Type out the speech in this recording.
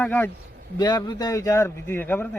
બે પીતા ચાર પીધી છે, ખબર છે?